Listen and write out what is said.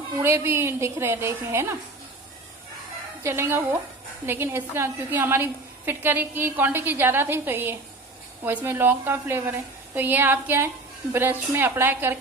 पूरे भी दिख रहे हैं, देखे है ना, चलेगा वो। लेकिन इसका क्योंकि हमारी फिटकरी की क्वांटिटी ज़्यादा थी तो ये वो इसमें लौंग का फ्लेवर है। तो ये आप क्या है ब्रश में अप्लाई करके।